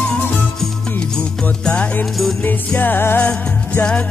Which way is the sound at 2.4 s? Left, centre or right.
Left.